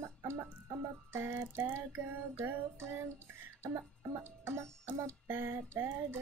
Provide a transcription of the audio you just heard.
I'm a bad, bad girl, girlfriend. I'm a bad, bad girl.